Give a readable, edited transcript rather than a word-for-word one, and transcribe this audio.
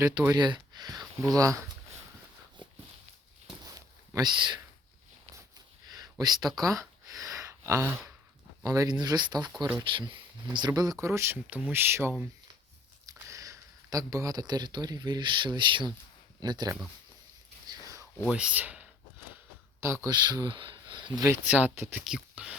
Територія була ось така, але він вже став коротшим. Зробили коротшим, тому що так багато територій вирішили, що не треба. Ось. Також дверцята такі.